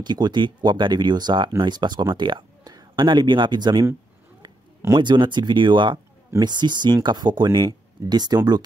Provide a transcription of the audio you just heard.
Ki kote w ap gade videyo sa nan espas kòmantè a. Ann ale byen rapid zanmi m, mwen di w nan tit videyo a, men 6 siy k ap fè w konnen desten w bloke.